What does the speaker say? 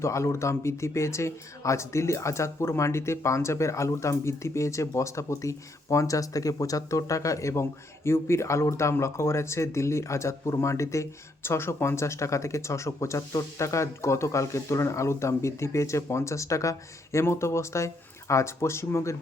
আলুর দাম বৃদ্ধি পেয়েছে। আজ দিল্লি আজাদপুর মান্ডিতে পাঞ্জাবের আলুর দাম বৃদ্ধি পেয়েছে বস্তা প্রতি 50 থেকে 75 টাকা এবং ইউপির আলুর দাম লক্ষ্য করা যাচ্ছে দিল্লির আজাদপুর মান্ডিতে 650 টাকা থেকে 675 টাকা। গতকালকের তুলনায় আলুর দাম বৃদ্ধি পেয়েছে 50 টাকা। এমতো অবস্থায় আজ পশ্চিমবঙ্গের।